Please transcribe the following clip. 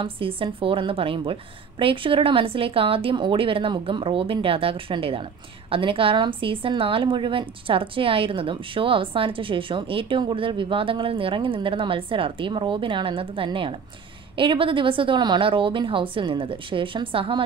Season 4 എന്ന് പറയുമ്പോൾ പ്രേക്ഷകരുടെ മനസ്സിലേക്ക് ആദ്യം ഓടി വരുന്ന മുഖം റോബിൻ രാധാകൃഷ്ണന്റേതാണ്. അതിന് കാരണം സീസൺ 4 മുഴുവൻ ചർച്ചയായിരുന്നതും ഷോ അവസാനിച്ച ശേഷവും ഏറ്റവും കൂടുതൽ വിവാദങ്ങളിൽ നിറഞ്ഞു നിന്നിരുന്ന മത്സരാർത്ഥിയും റോബിനാണെന്നത് തന്നെയാണ്. 70 ദിവസത്തോളമാണ് റോബിൻ ഹൗസിൽ നിന്നത്. ശേഷം.